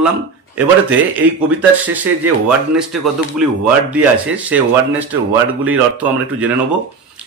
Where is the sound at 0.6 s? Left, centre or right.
Centre.